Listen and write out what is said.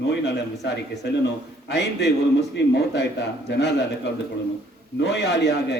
நோய் நலம் விசாரிக்க செல்லணும். 5, ஒரு முஸ்லீம் மௌத்தாயிட்டா ஜனாசால கலந்து கொள்ளணும். நோயாளியாக.